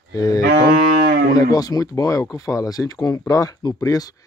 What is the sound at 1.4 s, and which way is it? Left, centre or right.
Speech, left.